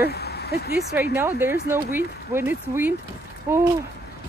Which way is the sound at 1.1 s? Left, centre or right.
Centre.